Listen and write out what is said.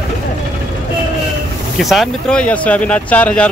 किसान मित्रों, यह सोयाबीन आज 4000।